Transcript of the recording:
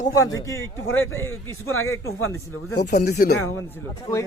হুফান কি একটু পরে, কিছুক্ষণ আগে একটু হুফান দিছিল, বুঝলেন? হুফান দিছিল? হ্যাঁ, হুফান দিছিল।